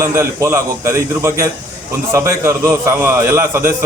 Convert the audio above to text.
ಅಂದ್ರೆ ಅಲ್ಲಿ ಪೋಲಾಗಿ ಹೋಗ್ತಾ ಇದೆ. ಇದ್ರ ಬಗ್ಗೆ ಒಂದು ಸಭೆ ಕರೆದು ಎಲ್ಲ ಸದಸ್ಯರು.